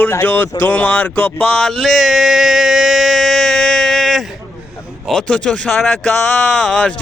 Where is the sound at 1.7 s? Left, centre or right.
Centre.